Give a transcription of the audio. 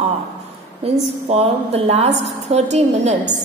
Hour. Means for the last 30 minutes.